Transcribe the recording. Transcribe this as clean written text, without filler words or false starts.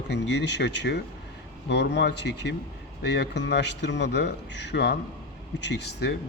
Bakın geniş açı, normal çekim ve yakınlaştırma da şu an 3x'te.